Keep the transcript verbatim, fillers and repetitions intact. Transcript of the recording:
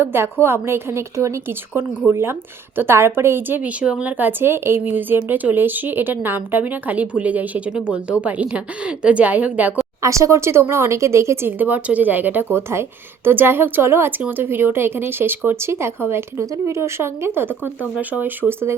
দেখো আমরা এখানে একটুখানি কিছুক্ষণ ঘুরলাম, তো তারপরে এই যে বিশ্ববাংলার কাছে এই মিউজিয়ামটা চলে এসেছি। এটার নামটা আমি না খালি ভুলে যাই, সেই জন্য বলতেও পারি না। তো যাই হোক দেখো, আশা করছি তোমরা অনেকে দেখে চিনতে পারছো যে জায়গাটা কোথায়। তো যাই হোক চলো আজকের মতো ভিডিওটা এখানেই শেষ করছি। দেখা হবে একটা নতুন ভিডিওর সঙ্গে, ততক্ষণ তোমরা সবাই সুস্থ থেকো।